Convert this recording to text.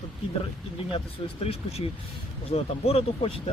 підрівняти свою стрижку, чи, можливо, там бороду хочете.